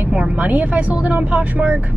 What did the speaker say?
Make more money if I sold it on Poshmark.